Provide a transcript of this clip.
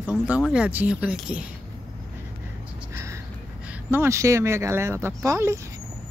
Vamos dar uma olhadinha por aqui. Não achei a minha galera da Poli.